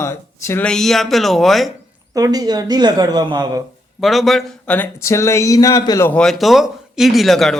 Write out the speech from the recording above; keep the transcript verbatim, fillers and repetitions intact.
છેલ્લે ઈ આપેલો હોય તો ડી ડી લગાડવામાં આવે, બરોબર? અને છેલ્લે ઈ ના આપેલો હોય તો ઈડી લગાડવામાં.